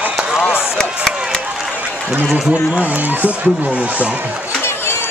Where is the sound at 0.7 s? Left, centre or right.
Centre.